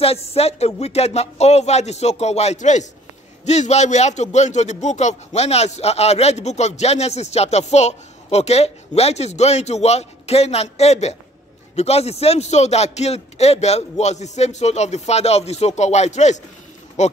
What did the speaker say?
Said set a wicked man over the so-called white race. This is why we have to go into the book of, when I read the book of Genesis chapter 4, okay, where it is going to what? Cain and Abel. Because the same soul that killed Abel was the same soul of the father of the so-called white race. Okay.